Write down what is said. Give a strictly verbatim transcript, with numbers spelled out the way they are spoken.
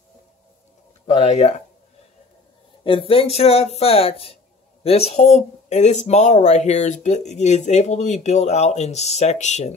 But, uh, yeah. And thanks to that fact, this whole, this model right here is, is able to be built out in sections.